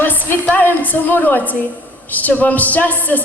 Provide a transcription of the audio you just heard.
Вас вітаємо в цьому році, щоб вам щастя.